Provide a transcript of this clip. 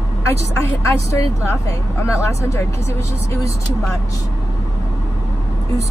I started laughing on that last 100 because it was too much. It was